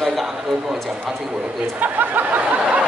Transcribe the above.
那个 uncle 跟我讲，他听我的歌长大。